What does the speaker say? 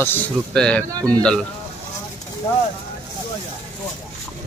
10 रुपये कुंडल।